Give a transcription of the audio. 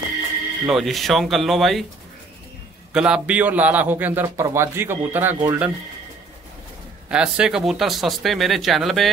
लो जी शौक कर लो भाई, गुलाबी और लाल आंखों के अंदर परवाजी कबूतर है गोल्डन। ऐसे कबूतर सस्ते मेरे चैनल पे।